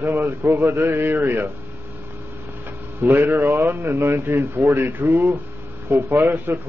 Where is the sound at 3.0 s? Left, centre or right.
Right.